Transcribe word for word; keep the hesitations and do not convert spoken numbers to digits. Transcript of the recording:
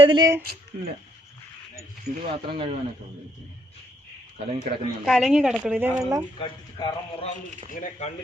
ഇതില് ഇല്ല, ഇത് പാത്രം കഴുകാനൊക്കെ ഉപയോഗിക്കുന്നത്. കലങ്ങി കിടക്കുന്നുണ്ട്. കലങ്ങി കിടക്കണില്ലേ വെള്ളം? കറമുറാന്ന് ഇങ്ങനെ കണ്ണ്.